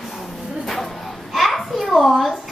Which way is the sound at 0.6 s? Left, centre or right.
Centre.